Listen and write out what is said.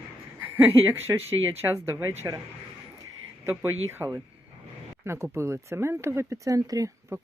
Якщо ще є час до вечора, то поїхали. Накупили цементу в Епіцентрі.